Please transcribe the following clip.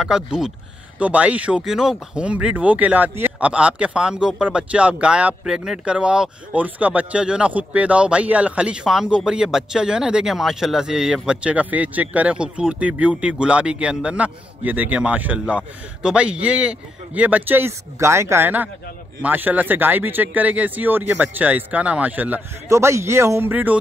का दूध। तो भाई शौकीनों, होम ब्रीड वो कहलाती है। अब आपके फार्म के ऊपर बच्चे, आप गाय आप प्रेग्नेंट करवाओ और उसका बच्चा जो है ना खुद पैदा हो। भाई ये अल खलीज फार्म के ऊपर ये बच्चा जो है ना, देखें माशाल्लाह से ये बच्चे का फेस चेक करें, खूबसूरती ब्यूटी गुलाबी के अंदर ना, ये देखें माशाल्लाह। तो भाई ये बच्चा इस गाय का है ना माशाल्लाह से, गाय भी चेक करेंगे इसी, और ये बच्चा है इसका ना माशाल्लाह। तो भाई ये होम ब्रीड।